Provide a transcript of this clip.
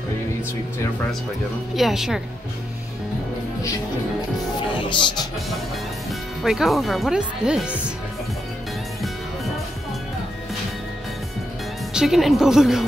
Are you gonna eat sweet potato fries if I get them? Yeah, sure. Chicken feast. Wait, go over. What is this? Chicken and beluga.